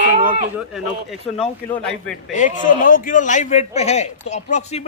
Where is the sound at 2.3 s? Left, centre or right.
Left.